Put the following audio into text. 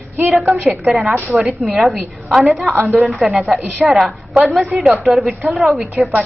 ही रक्कम शेतकऱ्यांना त्वरित मिळावी, अन्यथा आंदोलन करण्याचा इशारा पद्मश्री डॉक्टर विठ्ठलराव विखे.